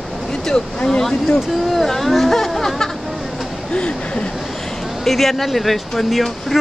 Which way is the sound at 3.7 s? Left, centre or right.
Left.